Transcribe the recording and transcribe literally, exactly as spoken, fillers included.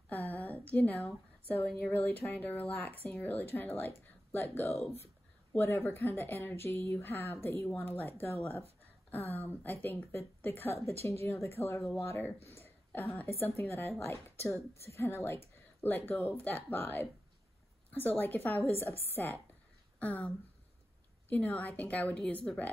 Uh, you know, so when you're really trying to relax and you're really trying to like let go of whatever kind of energy you have that you want to let go of. Um, I think that the cut, the changing of the color of the water, uh, is something that I like to, to kind of like let go of that vibe. So like if I was upset, um, you know, I think I would use the red.